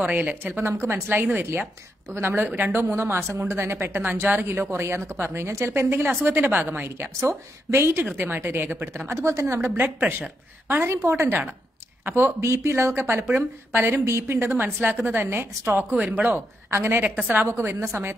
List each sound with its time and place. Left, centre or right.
0.0 s speech: right
0.4 s a woman's voice: right
1.0 s a woman's voice: right
2.8 s a woman's voice: right
7.2 s a woman's voice: right
9.8 s a woman's voice: right
12.4 s a woman's voice: right
13.7 s a woman's voice: right
14.0 s a woman's voice: right
14.5 s a woman's voice: right
16.0 s a woman's voice: right
16.7 s a woman's voice: right
17.2 s a woman's voice: right
17.5 s a woman's voice: right